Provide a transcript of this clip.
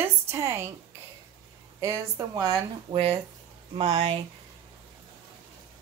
This tank is the one with my